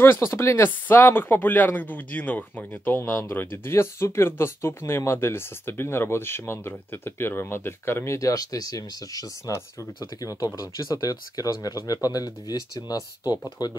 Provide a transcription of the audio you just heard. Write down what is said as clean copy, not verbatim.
Сегодня поступление самых популярных двухдиновых магнитол на андроиде. Две супер доступные модели со стабильно работающим Android. Это первая модель Carmedia HT7016. Выглядит вот таким вот образом. Чисто тойотовский размер. Размер панели 200 на 100. Подходит.